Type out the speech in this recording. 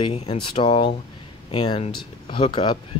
Install and hook up.